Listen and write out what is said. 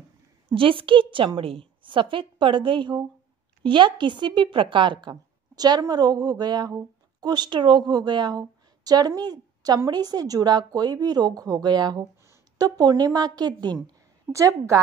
जिसकी चमड़ी सफ़ेद पड़ गई हो या किसी भी प्रकार का चर्म रोग हो गया हो, कुष्ठ रोग हो गया हो, चमड़ी से जुड़ा कोई भी रोग हो गया हो, तो पूर्णिमा के दिन जब गाय।